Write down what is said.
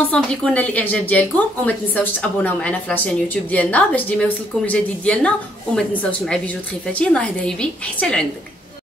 Ensemble يكون الإعجاب ديالكم، وما تنساوش تابوناو معنا في la chaîne YouTube ديالنا باش ديما يوصلكم الجديد ديالنا، وما تنساوش مع bijouterie فاتين راه دايبي حتى لعندك.